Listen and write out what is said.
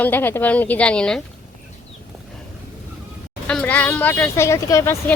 দেখাইতে পারবো নাকি জানি না। আমরা মোটর সাইকেল থেকে ওই পাশ থেকে।